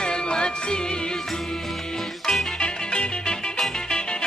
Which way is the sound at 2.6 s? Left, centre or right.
Left.